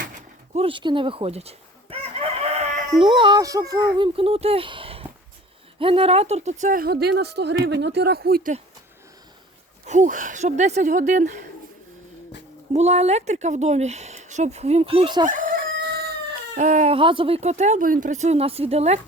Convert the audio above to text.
Курочки не виходять. Ну, а щоб вимкнути генератор, то це година 100 гривень. От і рахуйте. Фух, щоб 10 годин була електрика в домі, щоб вімкнувся газовий котел, бо він працює у нас від електрики.